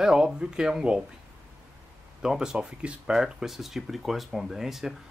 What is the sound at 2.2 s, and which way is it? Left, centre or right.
Speech, centre.